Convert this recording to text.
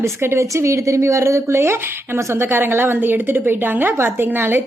Biscuit வச்சு வீடு திரும்பி வர்றதுக்குள்ளேயே நம்ம சொந்தக்காரங்கெல்லாம் வந்து எடுத்துகிட்டு போயிட்டாங்க. பார்த்தீங்கனாலே.